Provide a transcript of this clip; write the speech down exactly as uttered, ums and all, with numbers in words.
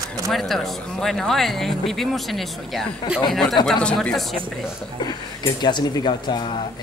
Muertos. Bueno, eh, vivimos en eso ya. Nosotros estamos muertos siempre. ¿Qué, qué ha significado esta,